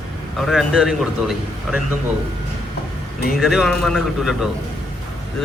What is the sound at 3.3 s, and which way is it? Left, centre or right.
A man's voice, centre.